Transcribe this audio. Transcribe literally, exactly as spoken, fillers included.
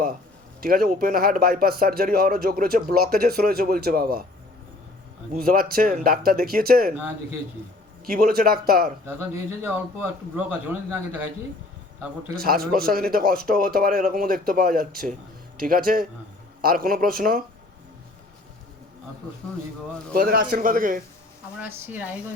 ঠিক আছে, open heart bypass surgery হওয়ারও যোগ রয়েছে, ব্লকেজেস রয়েছে বলছে বাবা, বুঝতে পারছেন? ডাক্তার দেখিয়েছেন? হ্যাঁ, দেখিয়েছি। কি বলেছে ডাক্তার? ডাক্তার দিয়েছে যে অল্প একটু ব্লক আছে, অনেকদিন আগে দেখাইছি, তারপর থেকে শ্বাস প্রশ্বাস নিতে কষ্ট হতে পারে, এরকমও দেখতে পাওয়া যাচ্ছে। ঠিক আছে, হ্যাঁ। আর কোনো প্রশ্ন? আর প্রশ্ন নেই বাবা। কোথা থেকে আসছেন, কোথা থেকে? আমরা আসছি রায়গঞ্জ।